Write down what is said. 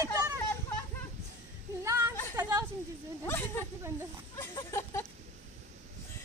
እና አንቺ ተጫወች እንጂ እንደዚህ።